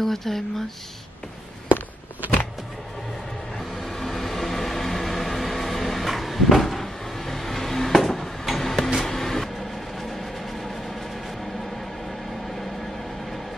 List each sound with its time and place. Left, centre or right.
0.0 s speech: centre
2.2 s power windows: right
3.8 s vehicle: centre
8.5 s a sound: centre
9.0 s music: centre